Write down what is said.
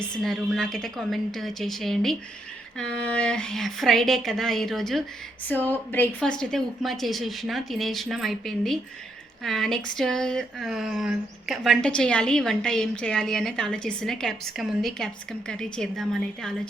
చేస్తున్నారు? నాకైతే కామెంట్ చేసేయండి. ఫ్రైడే కదా ఈరోజు. సో బ్రేక్ఫాస్ట్ అయితే ఉప్మా చేసేసిన, తినేసినాం, అయిపోయింది. నెక్స్ట్ వంట చేయాలి. వంట ఏం చేయాలి అనేది ఆలోచిస్తున్నా. క్యాప్సికమ్ ఉంది, క్యాప్సికమ్ కర్రీ చేద్దామని అయితే.